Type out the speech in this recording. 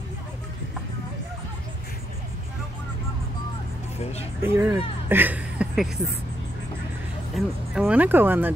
Fish? You're. I want to go on the